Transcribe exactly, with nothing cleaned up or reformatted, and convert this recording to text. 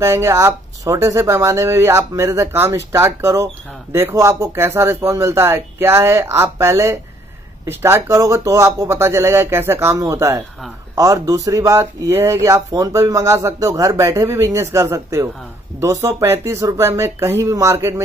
कहेंगे आप छोटे से पैमाने में भी आप मेरे से काम स्टार्ट करो, हाँ। देखो आपको कैसा रिस्पॉन्स मिलता है। क्या है, आप पहले स्टार्ट करोगे तो आपको पता चलेगा कैसे काम होता है। हाँ। और दूसरी बात यह है कि आप फोन पर भी मंगा सकते हो, घर बैठे भी बिजनेस कर सकते हो। हाँ। दो सौ पैंतीस रुपए में कहीं भी मार्केट में।